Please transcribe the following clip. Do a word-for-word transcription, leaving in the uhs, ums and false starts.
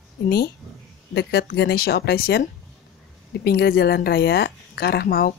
Ini dekat Ganesha Operation di pinggir jalan raya ke arah Mauk.